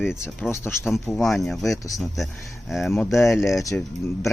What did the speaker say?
Дивіться, просто штампування, витиснути модель чи.